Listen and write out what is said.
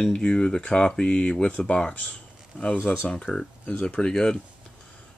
You the copy with the box. How does that sound, Kurt? Is it pretty good?